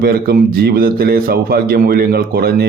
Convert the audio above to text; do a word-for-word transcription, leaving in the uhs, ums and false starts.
പേർക്കും ജീവിതത്തിലെ സൗഭാഗ്യമൂല്യങ്ങൾ കുറഞ്ഞേ.